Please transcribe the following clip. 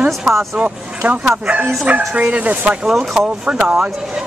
As possible. Kennel cough is easily treated. It's like a little cold for dogs.